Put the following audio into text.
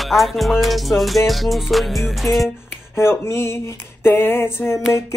I can learn some dance moves so you can help me dance and make